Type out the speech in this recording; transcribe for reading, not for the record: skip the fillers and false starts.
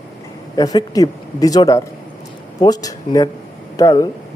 Affective disorder, postnatal.